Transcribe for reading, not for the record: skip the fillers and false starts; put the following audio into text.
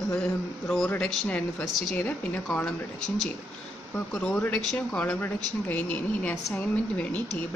Raw reduction ആയിരുന്നു first ചെയ്ത്, പിന്നെ കോളം റിഡക്ഷൻ ചെയ്തു. അപ്പോൾ റോ റിഡക്ഷനും കോളം റിഡക്ഷനും കഴിഞ്ഞ് കഴിഞ്ഞാൽ ഇനി അസൈൻമെൻറ്റ് വേണ്ടി ടേബിൾ.